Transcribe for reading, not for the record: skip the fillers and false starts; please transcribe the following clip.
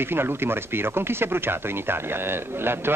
Fino all'ultimo respiro, con chi si è bruciato in Italia?